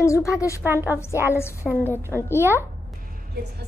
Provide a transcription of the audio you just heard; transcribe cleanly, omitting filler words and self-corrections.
Bin super gespannt, ob sie alles findet. Und ihr?